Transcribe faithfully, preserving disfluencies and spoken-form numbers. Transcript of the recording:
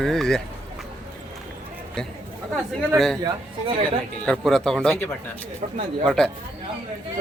ಇದೆ. ಕರ್ಪೂರ ತಗೊಂಡು ಹೊರಟೆ.